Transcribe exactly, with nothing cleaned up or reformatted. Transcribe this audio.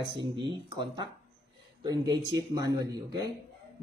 Pressing the contact to engage it manually, okay?